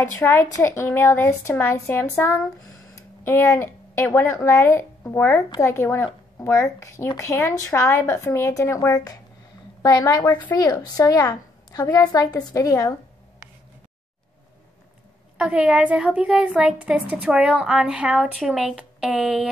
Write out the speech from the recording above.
I tried to email this to my Samsung and it wouldn't let it work. Like, it wouldn't work. You can try, but for me it didn't work. But it might work for you. So yeah, hope you guys liked this video. Okay guys, I hope you guys liked this tutorial on how to make a